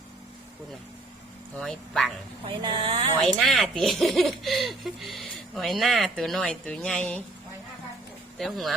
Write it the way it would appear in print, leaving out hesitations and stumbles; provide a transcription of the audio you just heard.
คุณน่ะหอยปัง หอยนา หอยหน้าติ หอยหน้าตัวน้อยตัวใหญ่แต่หัว